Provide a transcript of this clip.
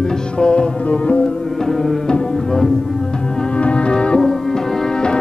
نشاط و بر.